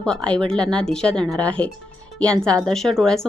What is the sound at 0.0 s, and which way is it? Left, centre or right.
Speech, centre.